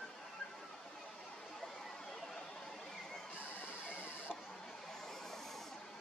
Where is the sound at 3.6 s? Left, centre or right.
Left.